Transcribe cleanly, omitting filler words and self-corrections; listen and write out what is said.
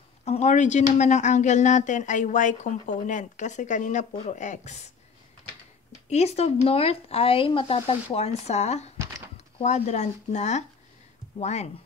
Ang origin naman ng angle natin ay y component kasi kanina puro x. East of north ay matatagpuan sa quadrant na 1.